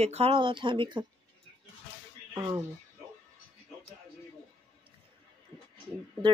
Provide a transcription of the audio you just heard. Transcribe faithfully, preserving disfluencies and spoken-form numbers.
Get caught all the time because um they're.